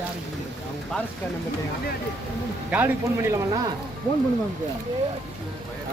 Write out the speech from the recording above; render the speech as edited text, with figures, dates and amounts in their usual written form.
அவங்க ஃபாரஸ்ட்கார் நம்பர் தெரியும். கார்டுக்கு ஃபோன் பண்ணிடலாமா? ஃபோன் பண்ணுவாங்க.